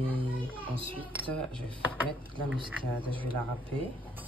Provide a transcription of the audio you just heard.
Ensuite, je vais mettre la muscade, je vais la râper.